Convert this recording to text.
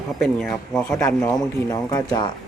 เขาเป็นไงครับพอเขาดันน้องบางทีน้องก็จะ